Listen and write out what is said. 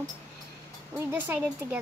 We decided to get